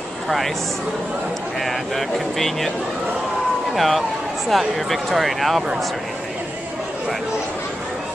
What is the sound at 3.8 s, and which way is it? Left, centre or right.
Speech, centre.